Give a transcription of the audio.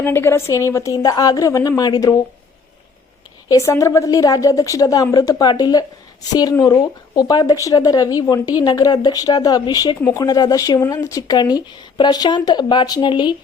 ಕನ್ನಡಿಗರ ಸೇನೆ ವತಿಯಿಂದ ಆಗ್ರಹವನ್ನು ಮಾಡಿದರು. ಈ ಸಂದರ್ಭದಲ್ಲಿ ರಾಜ್ಯಾಧ್ಯಕ್ಷರಾದ ಅಮೃತ ಪಾಟೀಲ್ ಸೀರ್ನೂರು, ಉಪಾಧ್ಯಕ್ಷರಾದ ರವಿ ಒಂಟಿ, ನಗರ ಅಧ್ಯಕ್ಷರಾದ ಅಭಿಷೇಕ್, ಮುಖಂಡರಾದ ಶಿವಾನಂದ ಚಿಕ್ಕಾಣಿ, ಪ್ರಶಾಂತ್ ಬಾಚ್ನಳ್ಳಿ,